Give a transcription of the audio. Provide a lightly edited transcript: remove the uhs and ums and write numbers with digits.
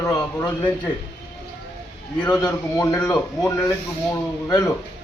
రోజు నుంచి ఈ రోజు వరకు 3 నెలలు, 3 నెలలకు 3,000.